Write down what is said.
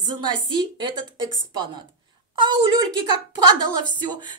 Заноси этот экспонат. А у Лёльки как падало все.